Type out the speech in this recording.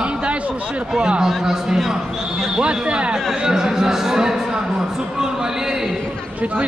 И дальше Ширко. Вот так. Супрун Валерий. Чуть выше.